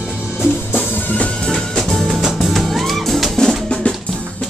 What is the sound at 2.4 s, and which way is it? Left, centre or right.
Music, centre.